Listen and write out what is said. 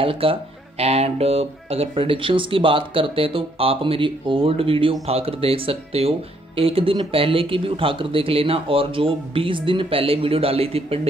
का। एंड अगर प्रेडिक्शंस की बात करते हैं तो आप मेरी ओल्ड वीडियो उठाकर देख सकते हो, एक दिन पहले की भी उठाकर देख लेना और जो 20 दिन पहले वीडियो डाली थी।